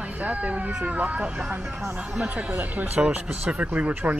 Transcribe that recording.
Like that, they would usually lock up behind the counter. I'm gonna check where that Toy Story Tell her specifically which one.